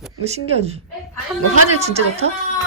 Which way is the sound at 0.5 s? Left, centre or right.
Centre.